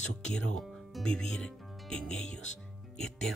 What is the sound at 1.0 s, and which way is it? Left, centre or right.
Speech, centre.